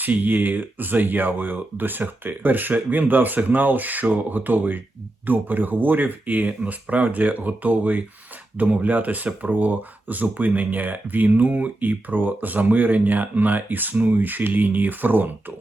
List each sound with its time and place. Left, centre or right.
0.0 s speech: right